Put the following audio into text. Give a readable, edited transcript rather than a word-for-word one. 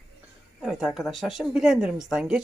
Evet arkadaşlar, şimdi blenderımızdan geç.